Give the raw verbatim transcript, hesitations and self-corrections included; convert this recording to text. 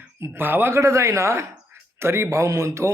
भावाकडे जाईना तरी भाऊ म्हणतो.